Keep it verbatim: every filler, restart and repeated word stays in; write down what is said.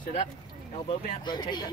Sit up, elbow bent, rotate that.